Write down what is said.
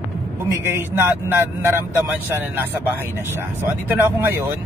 Bumigay, naramdaman siya na nasa bahay na siya. So andito na ako ngayon.